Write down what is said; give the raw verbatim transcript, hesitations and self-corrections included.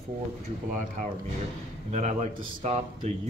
Four quadruple I power meter, and then I like to stop the